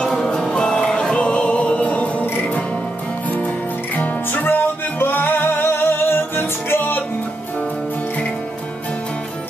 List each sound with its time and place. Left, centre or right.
0.0 s music: centre; by 2.2 s left
3.3 s music: left